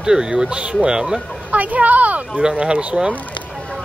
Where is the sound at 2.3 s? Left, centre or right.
Right.